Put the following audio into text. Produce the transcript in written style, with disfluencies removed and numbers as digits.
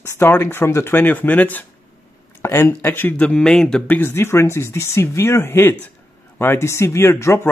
Starting from the 20th minute, and actually the biggest difference is the severe hit, right? The severe drop.